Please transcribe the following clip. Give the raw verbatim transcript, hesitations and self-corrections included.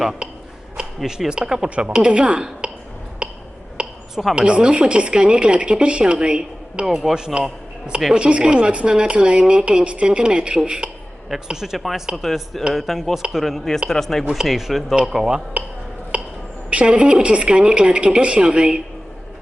Jeśli jest taka potrzeba. Dwa. Słuchamy dalej. Wznów uciskanie klatki piersiowej. Było głośno, zwiększył głośność. Uciskaj mocno na co najmniej pięć centymetrów. Jak słyszycie Państwo, to jest e, ten głos, który jest teraz najgłośniejszy dookoła. Przerwij uciskanie klatki piersiowej.